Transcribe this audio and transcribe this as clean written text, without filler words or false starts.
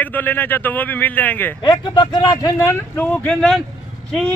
एक दो लेना चाहे तो वो भी मिल जाएंगे। एक बकरा घिनन, दो घिनन।